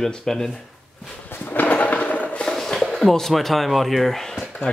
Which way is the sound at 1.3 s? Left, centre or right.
Left.